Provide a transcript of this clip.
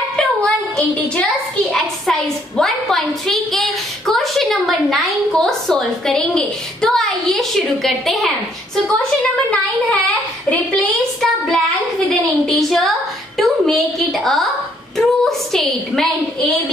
Chapter 1 integers की exercise 1.3 के question number 9 को सॉल्व करेंगे। तो आइए शुरू करते हैं। So question number 9 है, replace the blank with an integer to make it a true statement. A,